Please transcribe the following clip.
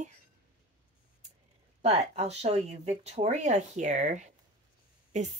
But I'll show you. Victoria here is